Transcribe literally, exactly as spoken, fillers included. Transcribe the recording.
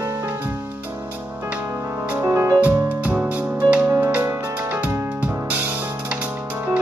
(no speech)